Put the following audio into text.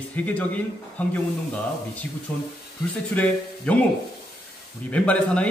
세계적인 환경운동가, 우리 지구촌 불세출의 영웅, 우리 맨발의 사나이.